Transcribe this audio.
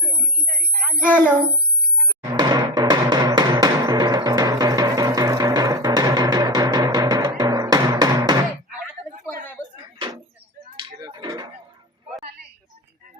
Hello.